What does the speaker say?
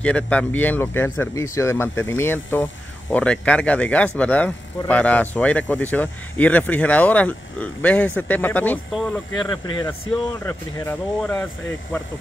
Quiere también lo que es el servicio de mantenimiento o recarga de gas, ¿verdad? Correcto. Para su aire acondicionado. Y refrigeradoras, ¿ves ese tema también? Todo lo que es refrigeración, refrigeradoras, cuarto.